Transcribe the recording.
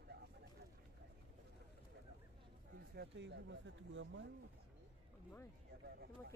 Ini 100,000 masa tu ramai. Ramai. Memang.